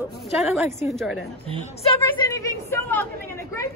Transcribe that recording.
Jenna, Lexi, and Jordan. So for Sydney being so welcoming and the great.